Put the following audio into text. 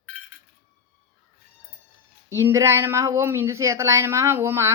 ఇందిరాయ నమః. ఓం ఇందుశీతలాయ నమః. ఓం.